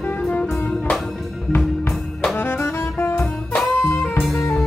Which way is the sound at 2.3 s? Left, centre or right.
Left.